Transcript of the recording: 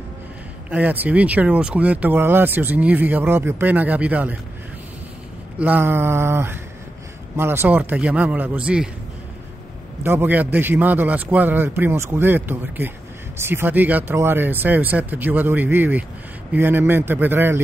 Ragazzi, vincere lo scudetto con la Lazio significa proprio pena capitale. La malasorte, chiamiamola così, dopo che ha decimato la squadra del primo scudetto, perché si fatica a trovare 6 o 7 giocatori vivi, mi viene in mente Petrelli.